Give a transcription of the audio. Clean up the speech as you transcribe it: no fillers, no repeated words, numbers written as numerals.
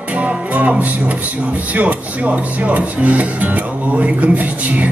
Пам, все, все, все, все, все, все. Долой конфетти.